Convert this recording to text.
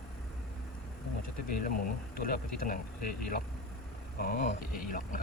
หมุน shutter B แล้วหมุนตัวเลือกไปที่ตำแหน่ง AE lock อ๋อ AE lock นะ